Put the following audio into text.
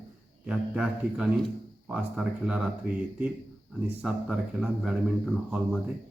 त्या त्या ठिकाणी 5 तारखेला रात्री येतील आणि 7 तारखेला बॅडमिंटन हॉलमध्ये.